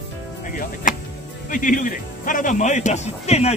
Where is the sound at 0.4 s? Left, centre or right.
Left.